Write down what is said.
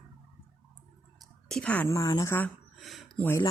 ที่ผ่านมานะคะ หวย